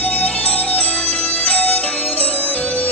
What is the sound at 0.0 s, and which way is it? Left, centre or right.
Music, left.